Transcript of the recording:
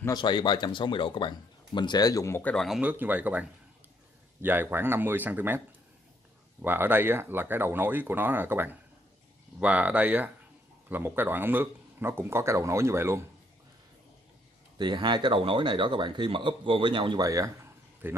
Nó xoay 360 độ các bạn. Mình sẽ dùng một cái đoạn ống nước như vậy các bạn, dài khoảng 50 cm. Và ở đây á, là cái đầu nối của nó nè các bạn. Và ở đây á, là một cái đoạn ống nước, nó cũng có cái đầu nối như vậy luôn. Thì hai cái đầu nối này đó các bạn, khi mà úp vô với nhau như vậy á, thì